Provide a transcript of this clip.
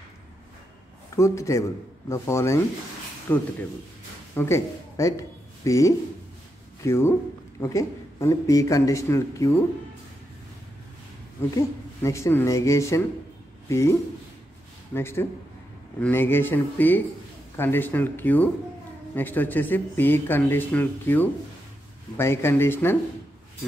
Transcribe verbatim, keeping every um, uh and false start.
Truth table, the following truth table. Okay, right. P Q, okay, మళ్ళీ P conditional Q, okay, next negation P, next negation P conditional Q, next వచ్చేసి P conditional Q biconditional.